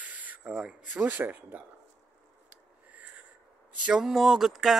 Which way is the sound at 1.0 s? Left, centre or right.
Right.